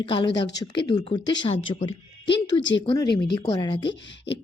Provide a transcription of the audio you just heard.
কালো দাগছোপকে দূর করতে সাহায্য করে। কিন্তু যে কোনো রেমেডি করার আগে।